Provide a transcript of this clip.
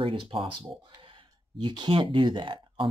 As possible. You can't do that. On